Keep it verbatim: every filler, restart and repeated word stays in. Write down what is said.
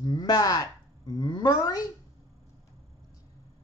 Matt Murray.